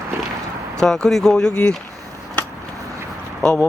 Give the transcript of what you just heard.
자, 그리고 여기.